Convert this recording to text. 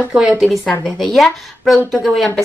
Que voy a utilizar desde ya, producto que voy a empezar.